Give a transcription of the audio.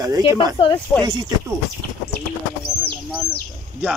¿Qué pasó después? ¿Qué hiciste tú? Le agarré la mano. Ya.